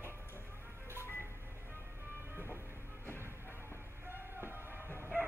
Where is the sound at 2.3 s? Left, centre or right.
Right.